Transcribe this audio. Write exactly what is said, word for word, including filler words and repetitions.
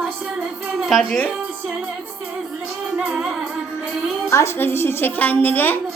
Şerefine Tabii. Şerefsizliğine. Aşk acısı çekenlere.